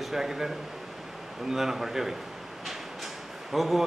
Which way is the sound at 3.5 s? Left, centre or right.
Centre.